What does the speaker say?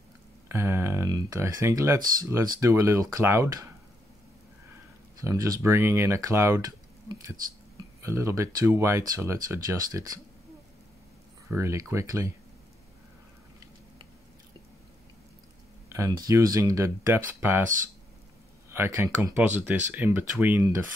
And I think let's do a little cloud. So I'm just bringing in a cloud. It's a little bit too white, so let's adjust it really quickly. And using the depth pass, I can composite this in between the